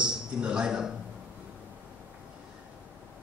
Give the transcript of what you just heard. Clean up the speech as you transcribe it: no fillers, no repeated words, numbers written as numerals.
In the lineup.